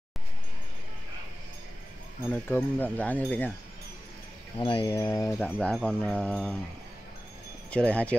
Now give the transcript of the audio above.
Nồi cơm giảm giá như vậy nhá. Con này giảm giá còn chưa đầy 2 triệu.